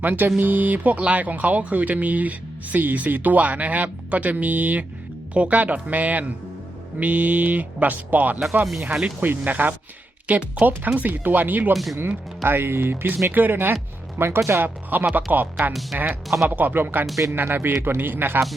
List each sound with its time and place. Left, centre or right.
0.0 s speech: right
11.7 s speech: centre
11.9 s speech: right
14.2 s speech: right
14.6 s speech: right
15.9 s speech: centre
16.5 s speech: right